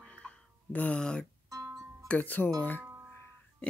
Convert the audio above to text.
The guitar.